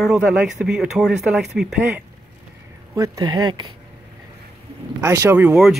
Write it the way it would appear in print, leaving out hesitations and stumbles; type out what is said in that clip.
Turtle that likes to be, a tortoise that likes to be pet. What the heck? I shall reward you.